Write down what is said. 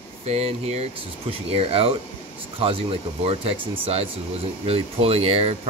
Fan here, because it's pushing air out. It's causing like a vortex inside, so it wasn't really pulling air.